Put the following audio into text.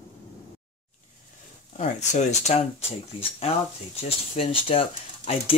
Alright, so it's time to take these out. They just finished up. I did.